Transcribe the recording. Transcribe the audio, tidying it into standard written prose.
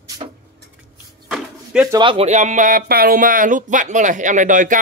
Tiếp cho bác một em Paloma nút vặn bác này, em này đời cao.